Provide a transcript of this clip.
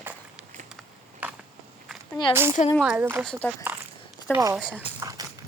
Ні, тут нічого немає, це просто так здавалося.